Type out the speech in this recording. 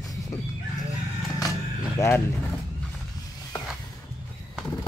Dale.